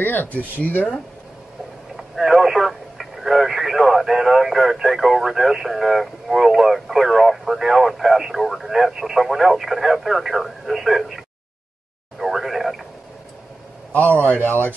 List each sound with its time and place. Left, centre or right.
0.0 s a man's voice: left
2.0 s speech: centre
12.2 s a sound: centre
13.9 s a man's voice: left